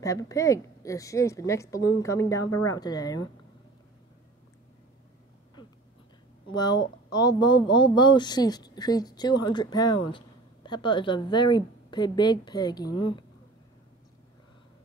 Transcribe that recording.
Peppa Pig. She's the next balloon coming down the route today. Well, although she's 200 pounds, Peppa is a very big piggy.